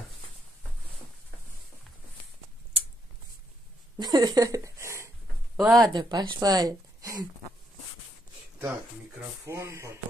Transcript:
Ладно, пошла я. Так, микрофон, потом.